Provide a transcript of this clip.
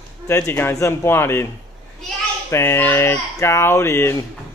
这一间算半轮，第九轮。